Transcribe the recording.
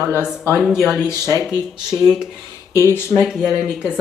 Az angyali segítség, és megjelenik ez.